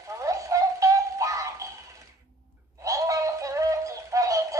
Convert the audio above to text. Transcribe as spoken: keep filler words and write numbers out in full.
Buß- und Bettag. Wenn man so die Politik